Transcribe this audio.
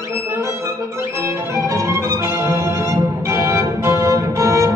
(no speech)